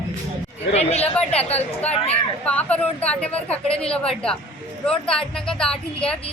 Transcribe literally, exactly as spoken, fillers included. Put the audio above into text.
నేను నిలబడ్డా తలుపు కాడనే. పాప రోడ్ దాటే వరకు అక్కడే నిలబడ్డా. రోడ్ దాటినాక దాటింది కదా.